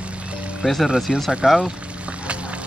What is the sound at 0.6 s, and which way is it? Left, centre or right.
Speech, centre.